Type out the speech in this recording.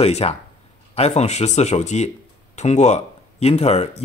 一下 iPhone 14手机通过英特尔。